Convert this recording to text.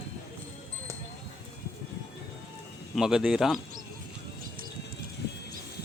Magadheera.